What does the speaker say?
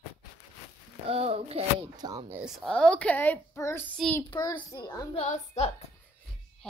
Okay, Thomas. Okay, Percy, I'm not stuck.